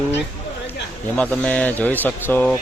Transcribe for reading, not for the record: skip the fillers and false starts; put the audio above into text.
જેમાં તમે જોઈ શકશો.